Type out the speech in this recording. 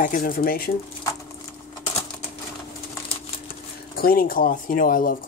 Pack of information. Cleaning cloth. You know I love